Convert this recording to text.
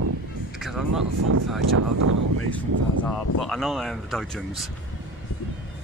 Because I'm not a funfair child, I don't know what these funfairs are, but I know they're the Dodgems.